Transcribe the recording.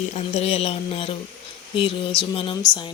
అందరూ ఎలా ఉన్నారు? ఈరోజు మనం.